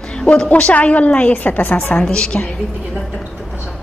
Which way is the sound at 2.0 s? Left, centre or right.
Centre.